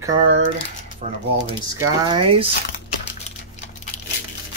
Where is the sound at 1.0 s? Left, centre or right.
Centre.